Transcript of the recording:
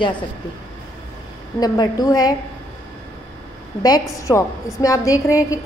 जा सकती। नंबर 2 है बैक स्ट्रोक। इसमें आप देख रहे हैं कि